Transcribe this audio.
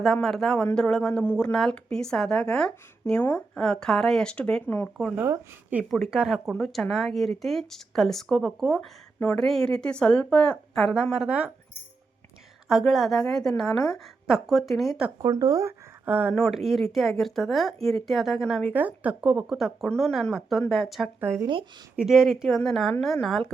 ಅರ್ಧಂಬರ್ಧ ಒಂದ್ರೊಳಗೆ ಒಂದು 3-4 ಪೀಸ್ ಆದಾಗ ನೀವು ಖಾರ ಎಷ್ಟು ಬೇಕು ನೋಡಿಕೊಂಡು ಈ ಪುಡಿ ಖಾರ ಹಾಕ್ಕೊಂಡು ಚೆನ್ನಾಗಿ ಈ ರೀತಿ ಕಲಿಸ್ಕೋಬೇಕು. ನೋಡಿರಿ, ಈ ರೀತಿ ಸ್ವಲ್ಪ ಅರ್ಧಂಬರ್ಧ ಅಗಳಾದಾಗ ಇದನ್ನು ನಾನು ತಕ್ಕೋತೀನಿ. ತಕ್ಕೊಂಡು ನೋಡಿರಿ, ಈ ರೀತಿ ಆಗಿರ್ತದೆ. ಈ ರೀತಿ ಆದಾಗ ನಾವೀಗ ತಕ್ಕೋಬೇಕು. ತಕ್ಕೊಂಡು ನಾನು ಮತ್ತೊಂದು ಬ್ಯಾಚ್ ಹಾಕ್ತಾಯಿದ್ದೀನಿ. ಇದೇ ರೀತಿ ಒಂದು ನಾನು 4.